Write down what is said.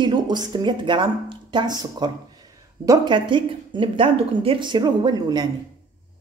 كيلو و600 غرام تاع السكر. دركاتيك نبدا دوك ندير ال sirop هو الأولاني.